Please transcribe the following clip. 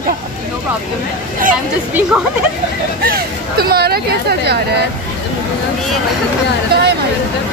No problem, I am just being honest. तुम्हारा कैसा जा रहा है? कहाँ है हमारी?